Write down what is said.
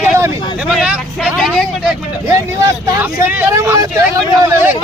केलं आम्ही. हे बघा, एक मिनिट, एक मिनिट. हे निवासस्थान शेतकऱ्यामुळे त्यांना मिळालेलं आहे.